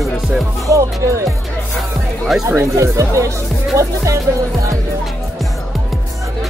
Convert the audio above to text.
Give it a 7. Both good. Ice cream good though. Fish. What's the same as lasagna?